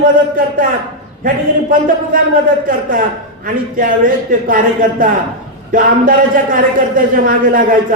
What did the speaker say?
मदत करतात, ह्या ठिकाणी पंतप्रधान मदत करतात आणि त्यावेळेस ते कार्यकर्ता त्या आमदाराच्या कार्यकर्त्याच्या मागे लागायचा.